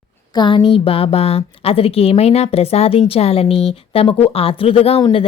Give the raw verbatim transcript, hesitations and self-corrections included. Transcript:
కానీ బాబా అతడికి ఏమైనా ప్రసాదించాలని తమకు ఆతృతగా ఉన్నదని.